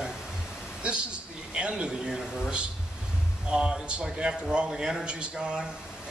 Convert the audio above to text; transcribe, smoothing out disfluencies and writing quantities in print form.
This is the end of the universe. It's like after all the energy's gone.